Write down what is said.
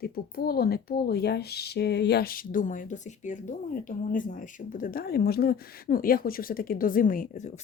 Типу поло, не поло, я ще думаю, до сих пір думаю, тому не знаю, що буде далі. Можливо, ну, я хочу все-таки до зими.